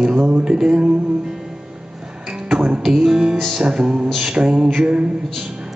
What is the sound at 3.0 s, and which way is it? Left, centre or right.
Music, centre.